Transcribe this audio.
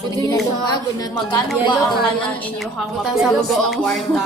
Ginalungag na to. Magkano ba ang kanang inyong Butang sa ma-produce na bagoong. kwarta?